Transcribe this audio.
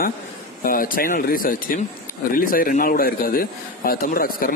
சைனாவில் ரிலீஸ் ஆச்சு. ரிலீஸ் ஆகி 2 நாள் கூட இருக்காது. தமிழ் ராக்ஸ்காரன்.